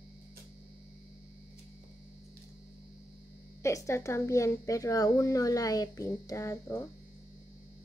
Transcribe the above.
Esta también, pero aún no la he pintado.